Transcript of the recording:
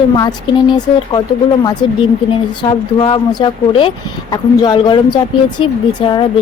মাছ কিনে নিয়ে এসে কতগুলো মাছের ডিম কিনে নিয়ে এসে সব ধোয়া মোছা করে এখন জল গরম চাপিয়েছি, বিছানা।